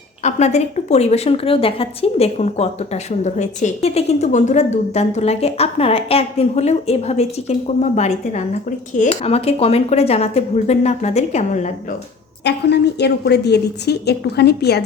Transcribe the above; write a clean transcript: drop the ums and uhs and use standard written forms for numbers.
আপনাদের একটু পরিবেশন করেও দেখাচ্ছি, দেখুন কতটা সুন্দর হয়েছে। খেতে কিন্তু বন্ধুরা দুর্দান্ত লাগে। আপনারা একদিন হলেও এভাবে চিকেন কোরমা বাড়িতে রান্না করে খেয়ে আমাকে কমেন্ট করে জানাতে ভুলবেন না আপনাদের কেমন লাগলো। এখন আমি এর উপরে দিয়ে দিচ্ছি একটুখানি পেঁয়াজ।